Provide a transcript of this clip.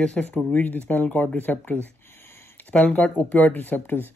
CSF to reach the spinal cord receptors, spinal cord opioid receptors.